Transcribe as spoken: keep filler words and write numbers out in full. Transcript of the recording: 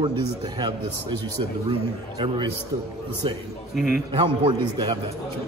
Important is it to have this, as you said, the room, everybody's still the same. Mm-hmm. How important is it to have that?